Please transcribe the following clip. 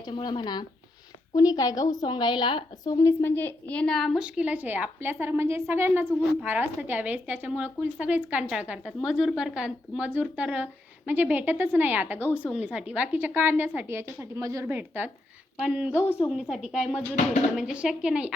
त्याच्यामुळं म्हणा कुणी काय गहू सोंगायला सोंगणीस म्हणजे येणं मुश्किलच आहे आपल्यासारखं, म्हणजे सगळ्यांनाच ऊन फार असतं त्यावेळेस, त्याच्यामुळं कुणी सगळेच कंटाळ करतात. मजूर तर म्हणजे भेटतच नाही आता गहू सोंगणीसाठी. बाकीच्या कांद्यासाठी याच्यासाठी मजूर भेटतात, पण गहू सोंगणीसाठी काय मजूर भेटणं म्हणजे शक्य नाही.